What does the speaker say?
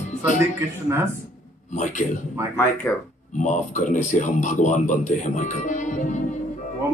Sandeep Kishan as Michael. Michael. माफ करने से हम भगवान बनते हैं माइकल।